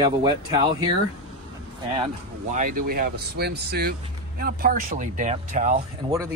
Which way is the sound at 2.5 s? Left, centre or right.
Right.